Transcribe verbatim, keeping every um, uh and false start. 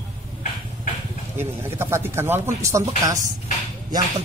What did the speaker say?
Ini yang kita perhatikan, walaupun piston bekas, yang penting.